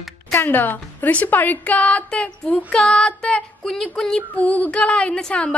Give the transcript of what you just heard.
കണ്ടോ ഋഷി പഴുക്കാത്ത പൂക്കാത്ത കുഞ്ഞു കുഞ്ഞു പൂക്കളായിരുന്ന ചാമ്പ.